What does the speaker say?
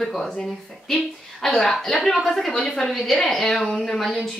Cose in effetti. Allora, la prima cosa che voglio farvi vedere è un maglioncino.